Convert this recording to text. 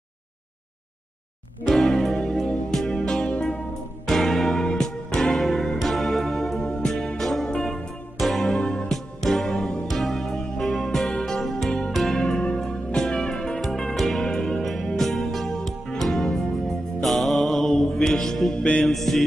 Talvez tu pense.